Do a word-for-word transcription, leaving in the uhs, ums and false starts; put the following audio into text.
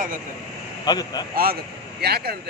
ಆಗುತ್ತೆ. ಆಗುತ್ತಾ? ಆಗುತ್ತೆ. ಯಾಕಂದ್ರೆ.